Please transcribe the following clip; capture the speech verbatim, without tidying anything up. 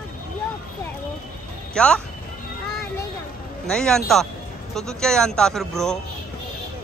क्या? हाँ, नहीं जानता। नहीं जानता तो तू क्या जानता फिर ब्रो?